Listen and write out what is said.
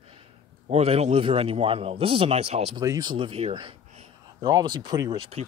Or they don't live here anymore. I don't know. This is a nice house, but they used to live here. They're obviously pretty rich people.